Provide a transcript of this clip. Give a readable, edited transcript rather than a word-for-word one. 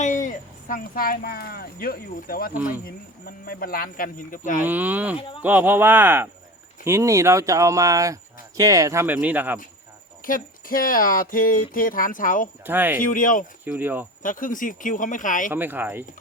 สั่งทรายมาเยอะอยู่แต่ว่าทำไมหินมันไม่ balance กันหินกับทราย ก็เพราะว่าหินนี่เราจะเอามาแค่ทำแบบนี้นะครับ แค่เทฐานเสา ใช่ คิวเดียว คิวเดียว ถ้าครึ่งซีคิวเขาไม่ขาย เขาไม่ขาย